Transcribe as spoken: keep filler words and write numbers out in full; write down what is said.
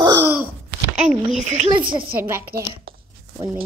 Oh, anyways, let's just head back there. One minute.